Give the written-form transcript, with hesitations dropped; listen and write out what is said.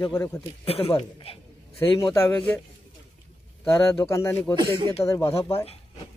করে খেতে পারবে। সেই মোতাবেকে তারা দোকানদানি করতে গিয়ে তাদের বাধা পায়।